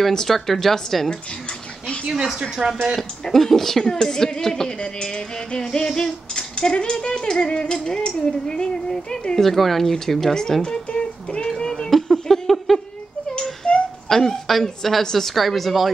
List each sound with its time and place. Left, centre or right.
0.1 s a woman's voice: centre
2.6 s speech: right
3.0 s a woman's voice: centre
5.9 s a sound: centre
9.3 s a woman's voice: centre
10.9 s a sound: left
11.4 s a sound: centre
11.9 s music: centre
13.6 s whimper: left
14.0 s a woman's voice: centre